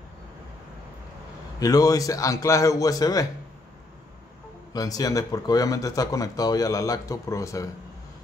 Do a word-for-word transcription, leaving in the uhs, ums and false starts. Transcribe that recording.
Y luego dice anclaje U S B. Lo enciendes porque obviamente está conectado ya a la laptop por U S B.